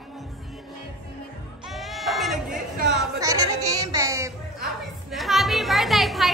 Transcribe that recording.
I'm gonna get y'all. Say that again, babe. Happy birthday,